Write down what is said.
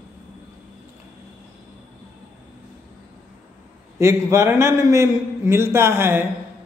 एक वर्णन में मिलता है।